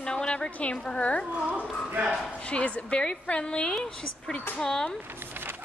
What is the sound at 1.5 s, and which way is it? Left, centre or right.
Speech, right.